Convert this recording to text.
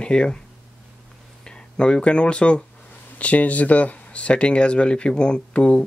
Here. Now you can also change the setting as well if you want to.